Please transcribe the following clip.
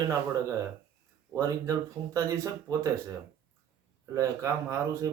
ના પડે કે ઓરિજિનલ ફૂમતાજી છે કે પોતે છે એમ. એટલે કામ સારું છે.